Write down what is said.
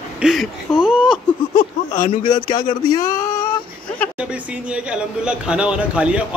अनु के साथ क्या कर दिया। अभी सीन ये है कि अल्हम्दुलिल्लाह खाना वाना खा लिया।